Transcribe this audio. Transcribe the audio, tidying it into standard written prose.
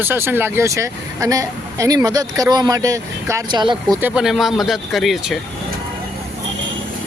પ્રશાસન લાગ્યો છે અને એની મદદ કરવા માટે કાર ચાલક પોતે પણ એમાં મદદ કરી છે.